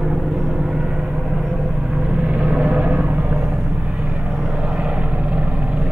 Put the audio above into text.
(no speech)